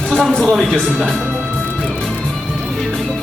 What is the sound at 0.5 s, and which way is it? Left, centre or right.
Speech, centre.